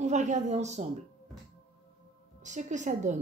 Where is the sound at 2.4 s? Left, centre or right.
Right.